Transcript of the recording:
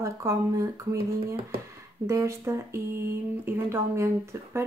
Ela come comidinha desta e eventualmente para